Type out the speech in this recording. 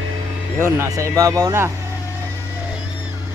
Yun, nasa ibabaw na.